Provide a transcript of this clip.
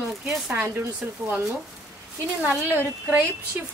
നോക്കിയ സാൻഡൂൺ silk വന്നു. ഇനി നല്ലൊരു ക്രേപ്പ്.